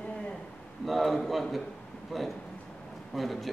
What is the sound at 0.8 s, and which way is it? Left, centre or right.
Speech, centre.